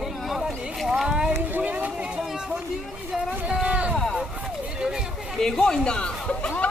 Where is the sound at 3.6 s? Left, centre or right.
Right.